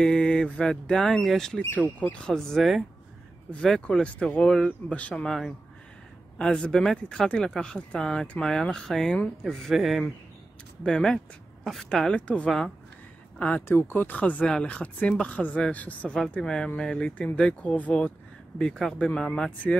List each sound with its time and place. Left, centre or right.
0.0 s speech: centre
2.0 s speech: centre
12.4 s speech: centre
13.4 s speech: centre
18.6 s speech: centre